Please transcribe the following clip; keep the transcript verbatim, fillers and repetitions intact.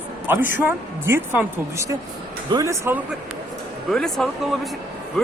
Abi şu an diyet Fanta oldu işte. Böyle sağlıklı böyle sağlıklı olabilir.